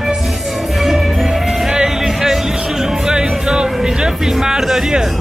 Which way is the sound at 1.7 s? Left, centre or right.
Centre.